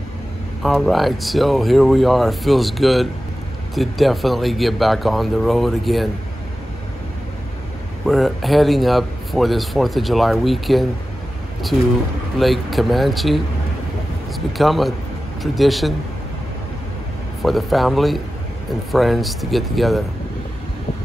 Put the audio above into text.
All right, so here we are. It feels good to definitely get back on the road again. We're heading up for this 4th of July weekend to Lake Camanche. It's become a tradition for the family and friends to get together.